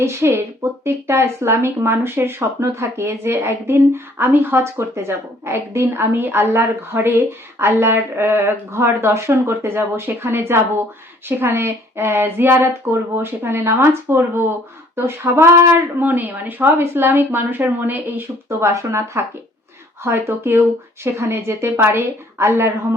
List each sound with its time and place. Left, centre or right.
0.0 s a woman's voice: right
18.4 s speech: right